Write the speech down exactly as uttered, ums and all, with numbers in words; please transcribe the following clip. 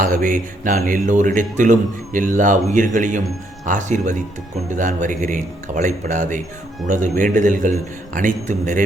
ஆகவே நான் எல்லோரிடத்திலும் எல்லா உயிர்களையும் ஆசீர்வதித்து கொண்டுதான் வருகிறேன். கவலைப்படாதே, உனது வேண்டுதல்கள் அனைத்தும் நிறை.